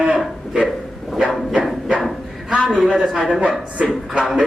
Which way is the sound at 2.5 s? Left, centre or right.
Centre.